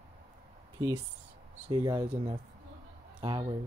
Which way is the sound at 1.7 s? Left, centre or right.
Centre.